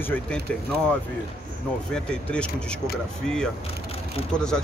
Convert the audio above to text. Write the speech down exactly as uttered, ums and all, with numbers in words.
oitenta e nove, noventa e três com discografia, com todas as